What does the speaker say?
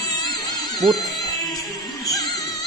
Bút.